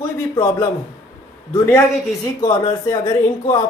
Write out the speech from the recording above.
कोई भी प्रॉब्लम हो दुनिया के किसी कॉर्नर से, अगर इनको आप।